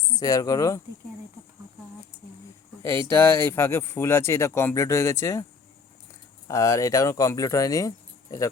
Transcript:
Share করো। এইটা এই ফাঁকে ফুল আছে, এটা কমপ্লিট হয়ে গেছে, আর এটা এখনো কমপ্লিট হয়নি, এটা।